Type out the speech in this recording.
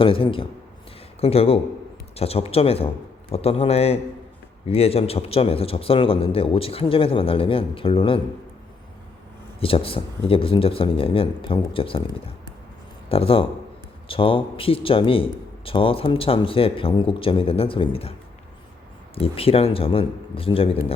생겨. 그럼 결국 자, 접점에서 어떤 하나의 위의 점 접점에서 접선을 걷는데 오직 한 점에서 만나려면 결론은 이 접선. 이게 무슨 접선이냐면 변곡접선입니다. 따라서 저 P점이 저 3차 함수의 변곡점이 된다는 소리입니다. 이 P라는 점은 무슨 점이 된다?